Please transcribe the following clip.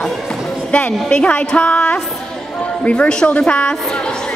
Then big high toss, reverse shoulder pass.